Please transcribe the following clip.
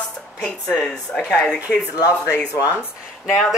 Pizzas. Okay, the kids love these ones. Now,